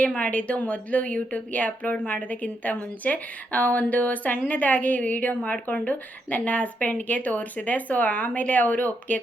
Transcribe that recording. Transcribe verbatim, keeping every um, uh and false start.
ಮಾಡಿದ್ದು ಮೊದಲು ಯೂಟ್ಯೂಬ್ಗೆ ಅಪ್ಲೋಡ್ ಮಾಡೋದಕ್ಕಿಂತ ಮುಂಚೆ ಒಂದು ಸಣ್ಣದಾಗಿ ವಿಡಿಯೋ ಮಾಡಿಕೊಂಡು ನನ್ನ ಹಸ್ಬೆಂಡ್ಗೆ ತೋರಿಸಿದೆ. ಸೊ ಆಮೇಲೆ ಅವರು ಒಪ್ಪಿಗೆ.